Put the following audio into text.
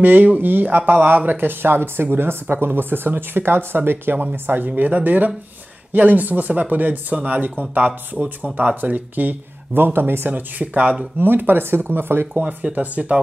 E-mail e a palavra que é chave de segurança para quando você ser notificado, saber que é uma mensagem verdadeira. E além disso, você vai poder adicionar ali contatos, outros contatos ali que vão também ser notificados, muito parecido, como eu falei, com o FGTS Digital.